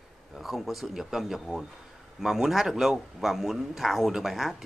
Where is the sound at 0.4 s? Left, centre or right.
Centre.